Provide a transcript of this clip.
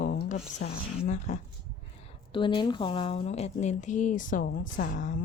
2 กับ 3 นะคะ ตัวเน้นของเราน้องแอดเน้นที่ 2 3